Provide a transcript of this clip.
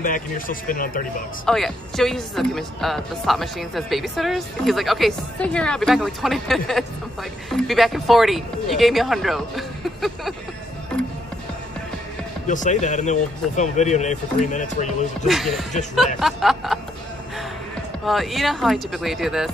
Back and you're still spending on $30. Oh yeah, Joe uses the slot machines as babysitters. He's like, okay, stay here. I'll be back in like 20 minutes. I'm like, be back in 40. You gave me 100. You'll say that, and then we'll film a video today for 3 minutes where you lose it, just get it just wrecked. Well, you know how I typically do this.